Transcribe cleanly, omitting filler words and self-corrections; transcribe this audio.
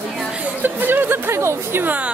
这不就是在拍狗屁吗？